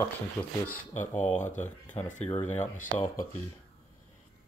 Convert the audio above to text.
Instructions with this at all. I had to kind of figure everything out myself, but the